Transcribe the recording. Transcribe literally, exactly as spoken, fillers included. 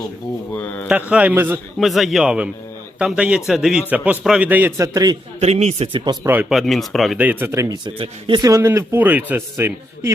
Був е, Та хай ми, з- ми заявимо. Там дається, дивіться, по справі дається три, три місяці, по справі, по адмінсправі дається три місяці. Якщо вони не впораються з цим, і